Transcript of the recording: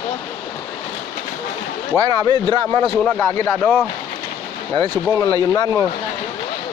Way na abi, dira man na suna gaagi dado. Ngani subong nalayunan mo.